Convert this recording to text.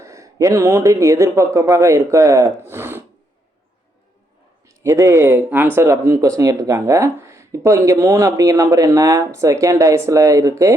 எண் மூன்றின் எதிர்பக்கமாக இருக்க எது ஆன்சர் அப்படின்னு கொஸ்டின் கேட்டிருக்காங்க. இப்போ இங்கே 3 அப்படிங்கிற நம்பர் என்ன? செகண்ட் ஐஸில் இருக்குது.